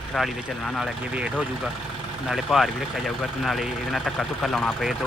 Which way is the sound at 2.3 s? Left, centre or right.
Centre.